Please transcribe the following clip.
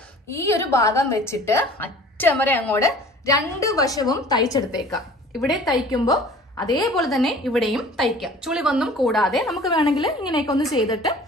ഈ ഒരു ഭാഗം വെച്ചിട്ട് അറ്റം വരെ അങ്ങോട്ട് രണ്ട് വശവും തയ്ച്ചെടുത്തേക്കാം. ഇവിടെ തയ്ക്കുമ്പോൾ അതേപോലെ തന്നെ ഇവിടെയും തയ്ക്കാം, ചുളിവൊന്നും കൂടാതെ. നമുക്ക് വേണമെങ്കിൽ ഇങ്ങനെയൊക്കെ ഒന്ന് ചെയ്തിട്ട്.